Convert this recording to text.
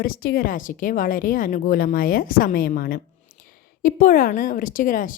വൃശ്ചിക രാശിക്ക് വളരെ അനുകൂലമായ സമയമാണ്. ഇപ്പോഴാണ് വൃശ്ചിക രാശി.